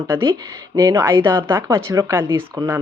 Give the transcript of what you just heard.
ఉంటుంది. నేను 5-6 దాకా పచ్చిమిరపకాయలు తీసుకున్నాను.